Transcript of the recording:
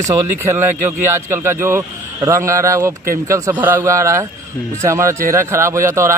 होली खेल रहे हैं क्योंकि आजकल का जो रंग आ रहा है वो केमिकल से भरा हुआ आ रहा है, उससे हमारा चेहरा खराब हो जाता है और।